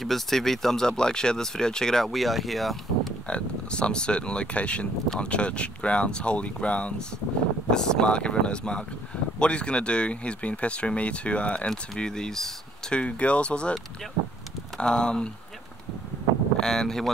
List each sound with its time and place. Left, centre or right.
0.0 s speech: centre
3.3 s speech: centre
11.7 s speech: centre
12.9 s speech: left
14.8 s speech: centre
16.5 s speech: centre